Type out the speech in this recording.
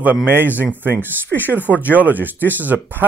Amazing things, especially for geologists. This is a